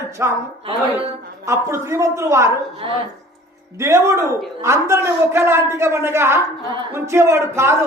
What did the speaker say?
వచ్చాము. అప్పుడు శ్రీమంతులు వారు దేవుడు అందరిని ఒకలాంటిగా అనగా ఉంచేవాడు కాదు.